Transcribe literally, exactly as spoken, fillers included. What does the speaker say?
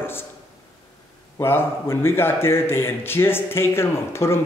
Well, when we got there, they had just taken them and put them.